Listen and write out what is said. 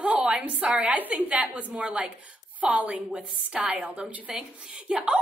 Oh, I'm sorry. I think that was more like falling with style, don't you think? Yeah. Oh,